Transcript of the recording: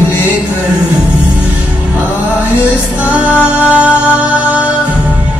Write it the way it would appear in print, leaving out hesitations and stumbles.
लेकर आहिस्ता।